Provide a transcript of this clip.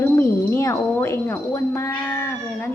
หรือหมีเนี่ยโอ้เองอะอ้วนมากเลยนะ